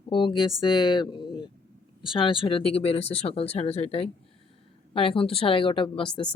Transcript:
ও গেছে 6:30টার দিকে বের হয়েছে, সকাল 6:30টায়। আর এখন তো 11:30 বাজতেছে।